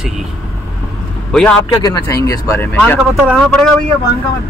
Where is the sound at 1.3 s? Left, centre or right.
Centre.